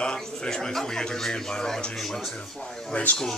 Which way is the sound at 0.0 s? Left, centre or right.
Centre.